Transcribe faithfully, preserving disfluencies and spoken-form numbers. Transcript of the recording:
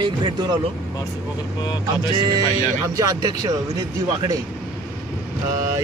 एक भेट देऊन आलो. बारसू प्रकल्प आमचे आमचे अध्यक्ष विनीतजी वाकडे. अ,